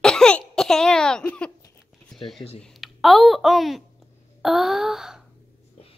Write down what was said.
Am. They're dizzy. Oh.